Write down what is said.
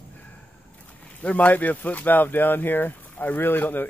There might be a foot valve down here. I really don't know.